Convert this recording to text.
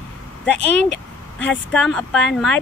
The end has come upon my